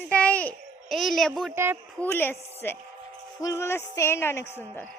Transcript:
তাই এই লেবুটার ফুল এসছে, ফুলগুলোর সেন্ট অনেক সুন্দর।